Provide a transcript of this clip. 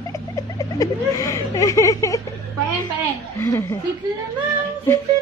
Paeng, paeng. Sige na lang.